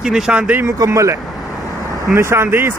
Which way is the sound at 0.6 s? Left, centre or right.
Right.